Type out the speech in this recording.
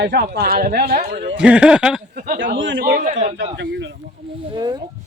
ชอบปลาแล้วแหละ เจ้ามือนี่บ่